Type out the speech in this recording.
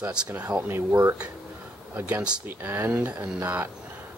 That's going to help me work against the end and not